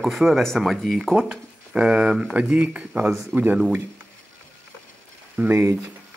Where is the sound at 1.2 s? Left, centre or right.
Centre.